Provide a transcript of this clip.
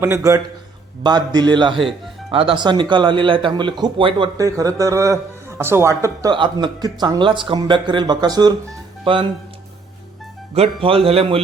गट बाद दिलेला आहे. आज असा निकाल आलेला आहे, त्यामुळे खूप वाईट वाटतंय. खरं तर असं वाटत तर आज नक्कीच चांगलाच कमबॅक करेल बकासूर, पण गट फॉल झाल्यामुळे.